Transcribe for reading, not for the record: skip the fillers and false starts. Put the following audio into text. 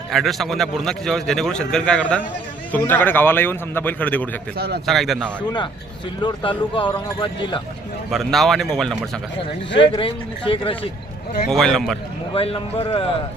Address सांगून द्या पूर्ण, की जेणेकरून शेतकरी काय करतात, तुमच्याकडे गावाला येऊन समजा बैल खरेदी करू शकतील. सांगा एकदा नाव. शिवना, सिल्लोड तालुका, औरंगाबाद जिल्हा. बरं, नाव आणि मोबाईल नंबर सांगा. Shaikh Rahim Shaikh Rashid. Mobile number? Mobile number.